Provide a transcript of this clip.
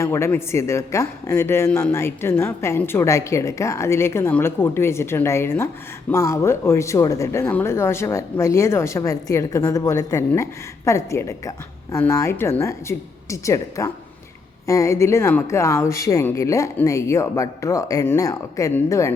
കൂടെ മിക്സ് ചെയ്ത് വെക്കുക. എന്നിട്ട് നന്നായിട്ടൊന്ന് പാൻ ചൂടാക്കിയെടുക്കുക. അതിലേക്ക് നമ്മൾ കൂട്ടി വെച്ചിട്ടുണ്ടായിരുന്ന മാവ് ഒഴിച്ചു കൊടുത്തിട്ട് നമ്മൾ വലിയ ദോശ പരത്തിയെടുക്കുന്നത് പോലെ തന്നെ പരത്തിയെടുക്കുക. നന്നായിട്ടൊന്ന് ചുറ്റിച്ചെടുക്കുക. ഇതിൽ നമുക്ക് ആവശ്യമെങ്കിൽ നെയ്യോ ബട്ടറോ എണ്ണയോ ഒക്കെ എന്ത് വേണമെങ്കിലും.